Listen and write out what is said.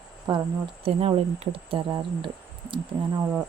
പറഞ്ഞു കൊടുത്തതിന് അവൾ എനിക്ക് എടുത്തു തരാറുണ്ട്. അപ്പോൾ ഞാൻ.